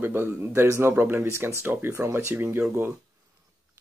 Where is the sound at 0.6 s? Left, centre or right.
Right.